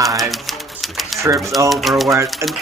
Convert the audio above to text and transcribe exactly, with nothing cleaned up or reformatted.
Trips over where.